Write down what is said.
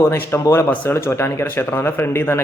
പോകുന്ന ഇഷ്ടംപോലെ ബസ്സുകൾ ചോറ്റാനിക്കര ക്ഷേത്രം തന്നെ ഫ്രണ്ടിൽ തന്നെ.